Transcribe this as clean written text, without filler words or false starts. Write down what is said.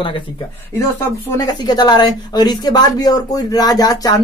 का सिक्का, इधर सब सोने का सिक्का चला रहे हैं। अगर इसके बाद भी अगर कोई राजा चांदी।